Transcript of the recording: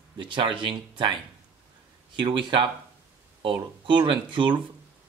the charging time. Here we have our current curve.